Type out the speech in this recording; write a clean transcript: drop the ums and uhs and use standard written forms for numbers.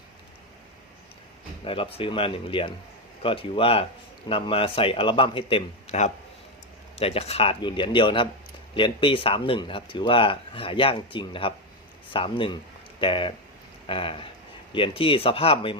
ได้รับซื้อมา1เหรียญก็ถือว่านำมาใส่อัลบั้มให้เต็มนะครับ แต่จะขาดอยู่เหรียญเดียวนะครับ เหรียญปี 31 นะครับ ถือว่าหายากจริงนะครับ 31 แต่ เหรียญที่สภาพให